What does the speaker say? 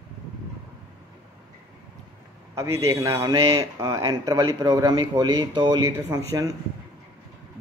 अभी देखना, हमने एंटर वाली प्रोग्रामिंग खोली तो लीटर फंक्शन।